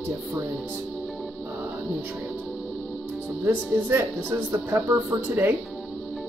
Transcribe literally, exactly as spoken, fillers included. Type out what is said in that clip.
different uh, nutrient. So this is it. This is the pepper for today.